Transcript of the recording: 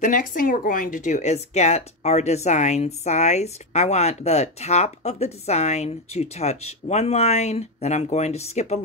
The next thing we're going to do is get our design sized. I want the top of the design to touch one line, then I'm going to skip a